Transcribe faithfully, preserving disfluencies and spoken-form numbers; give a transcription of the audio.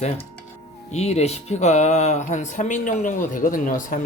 이 레시피가 한 삼 인용 정도 되거든요. 삼.